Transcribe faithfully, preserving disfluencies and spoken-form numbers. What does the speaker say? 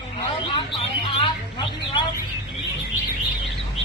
ครับครับพี่ครับ